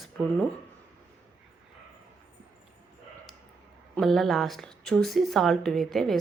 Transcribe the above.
Spoon. మళ్ళీ లాస్ట్లో చూసి సాల్ట్ అయితే.